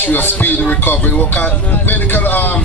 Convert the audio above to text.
You a speedy recovery. What kind medical?